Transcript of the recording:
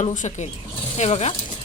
शकेल. हे बघा.